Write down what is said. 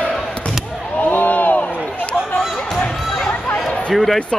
Dude, I saw.